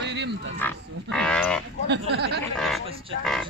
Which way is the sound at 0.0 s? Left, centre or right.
Right.